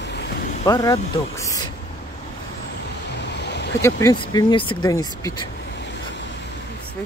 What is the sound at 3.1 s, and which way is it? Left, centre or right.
Vehicle, left.